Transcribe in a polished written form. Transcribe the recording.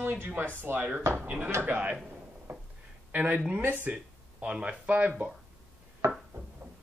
Do my slider into their guy, and I'd miss it on my 5 bar.